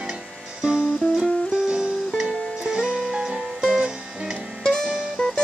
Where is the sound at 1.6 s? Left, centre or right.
Centre.